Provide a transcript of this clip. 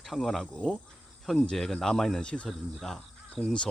창건하고 현재 남아있는 시설입니다. 동서.